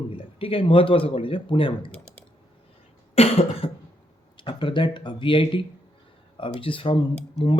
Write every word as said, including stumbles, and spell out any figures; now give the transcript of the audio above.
गेलं. ठीक आहे, महत्त्वाचं कॉलेज आहे पुण्यामधलं. After that, V I T, which is from Mumbai.